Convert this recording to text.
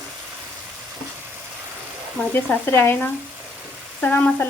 माझे सासरे आहे ना, चणा मसाला.